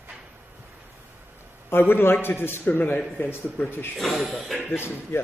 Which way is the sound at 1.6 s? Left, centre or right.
Left.